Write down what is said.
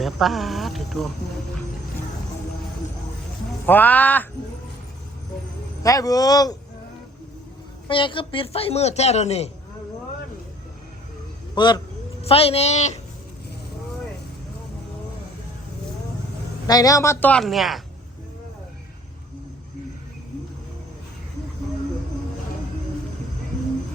ป้าดตัว พอได้เบิ่ง ไม่ยังคือปิดไฟมืดแท้เดี๋ยวนี้ เปิดไฟแน่ ได้แนวมาตอนเนี่ย